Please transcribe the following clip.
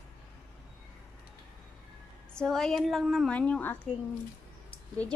So, ayan lang naman yung aking video.